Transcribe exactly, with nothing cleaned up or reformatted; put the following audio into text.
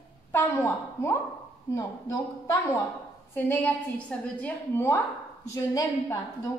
Pas moi. Moi? Non. Donc, pas moi. C'est négatif. Ça veut dire moi, je n'aime pas. Donc,